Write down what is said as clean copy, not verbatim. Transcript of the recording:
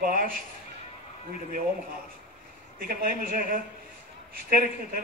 Verbaasd hoe je ermee omgaat. Ik kan alleen maar zeggen, sterkte.